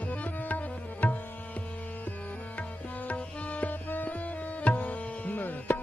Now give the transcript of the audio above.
(no speech)